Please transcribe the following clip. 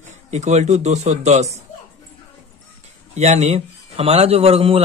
Equal to 210। यानी हमारा जो वर्गमूल।